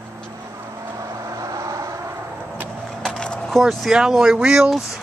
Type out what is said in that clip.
Of course, the alloy wheels.